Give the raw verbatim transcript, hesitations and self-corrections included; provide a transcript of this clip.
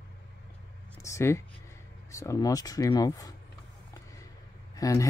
See, it's almost removed. And